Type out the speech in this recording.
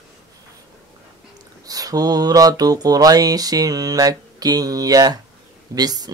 سورة قريش مكية. بسم.